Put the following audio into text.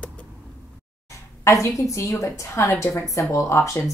As you can see, you have a ton of different symbol options.